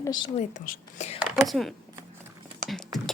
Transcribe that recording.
Вирішила і теж. Потім.